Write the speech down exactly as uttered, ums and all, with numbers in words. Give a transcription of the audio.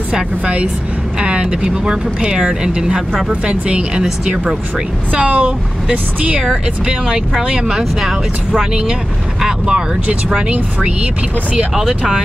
Sacrifice, and the people weren't prepared and didn't have proper fencing, and the steer broke free. So the steer, it's been like probably a month now, it's running at large. It's running free. People see it all the time.